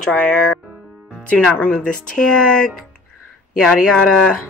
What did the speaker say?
Dryer. Do not remove this tag, yada yada.